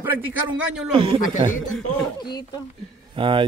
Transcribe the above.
Practicar un año luego. Poquito. Ay.